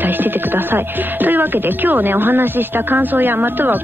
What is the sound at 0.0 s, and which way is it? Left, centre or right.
Speech, right.